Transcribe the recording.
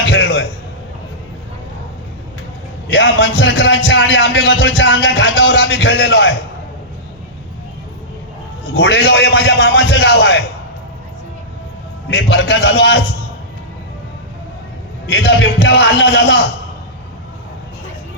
खेळलोय. या मनसरकरांच्या आणि आंबेगावच्या अंगा खांद्यावर आम्ही खेळलेलो आहे. घोडेगाव हे माझ्या मामाचं गाव आहे. मी परका झालो आज. इथं बिबट्यावर हल्ला झाला.